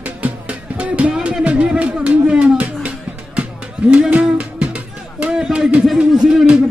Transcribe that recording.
اوئے بانہہ تے لگی ہے، فیر گھروں کیوں آنا؟ ٹھیک ہے نا؟ اوئے بھائی، کسے دی کرسی نہیں ہونی۔